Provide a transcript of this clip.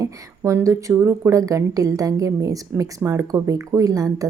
ಒಂದು ಚೂರು ಕೂಡ ಗಂಟಿಲ್ದಂಗೆ ಮಿಕ್ಸ್ ಮಾಡ್ಕೋಬೇಕು, ಇಲ್ಲ ಅಂತ.